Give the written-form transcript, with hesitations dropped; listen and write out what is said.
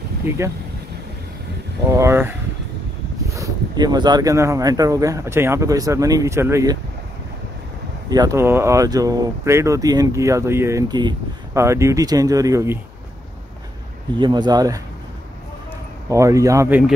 ठीक है। और ये मज़ार के अंदर हम एंटर हो गए। अच्छा, यहाँ पे कोई सेरेमनी भी चल रही है, या तो जो परेड होती है इनकी, या तो ये इनकी ड्यूटी चेंज हो रही होगी। ये मज़ार है और यहाँ पे इनके।